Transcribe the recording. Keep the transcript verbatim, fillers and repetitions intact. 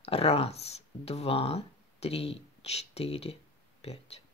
Раз, два, три, четыре, пять.